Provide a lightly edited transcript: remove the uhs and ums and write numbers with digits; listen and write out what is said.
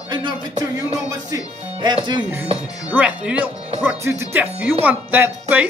And you know what's it. After you wrath, you brought to the death. You want that face?